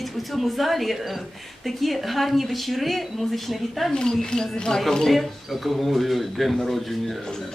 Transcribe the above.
У цьому залі такі гарні вечори, музичне вітання ми їх називаємо. А кому день народження?